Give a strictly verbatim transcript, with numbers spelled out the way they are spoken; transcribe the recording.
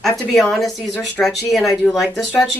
I have to be honest, these are stretchy and I do like the stretchy.